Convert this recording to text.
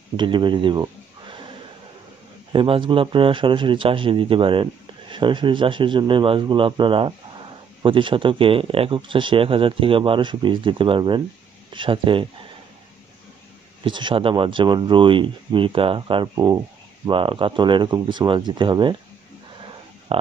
Delivery দেব। এই মাছগুলো আপনারা সরাসরি চাষে দিতে পারেন। সরাসরি চাষের জন্য এই মাছগুলো আপনারা প্রতি শতকে একক চাষে 1000 থেকে 1200 পিস দিতে পারবেন। সাথে কিছু সাদা মাছ যেমন রুই, মিরকা, কার্পু বা কাতল এরকম কিছু মাছ দিতে হবে।